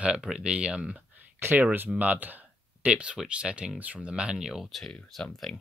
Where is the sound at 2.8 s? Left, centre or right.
Right.